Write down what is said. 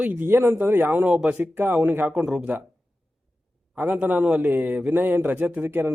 ಇದು ಏನಂತಂದರೆ ಯಾವನೋ ಒಬ್ಬ ಸಿಕ್ಕ, ಅವನಿಗೆ ಹಾಕೊಂಡು ರುಬ್ದ. ಹಾಗಂತ ನಾನು ಅಲ್ಲಿ ವಿನಯ್ ಆ್ಯಂಡ್ ರಜತ್ ಇದಕ್ಕೆ.